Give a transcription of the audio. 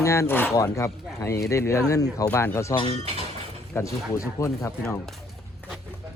งานองค์กรครับ ให้ได้เหลือเงินเข้าบ้านเข้าซอง กันสุผู้สุคนครับพี่น้อง